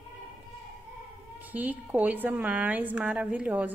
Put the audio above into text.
Que coisa mais maravilhosa.